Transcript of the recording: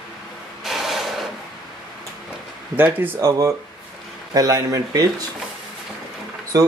That is our alignment page. So